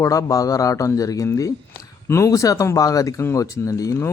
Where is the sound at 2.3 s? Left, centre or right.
Left.